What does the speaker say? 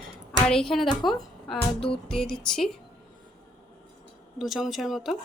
আর এইখানে দেখো দুধ দিয়ে দিচ্ছি 2 চামচের মতো।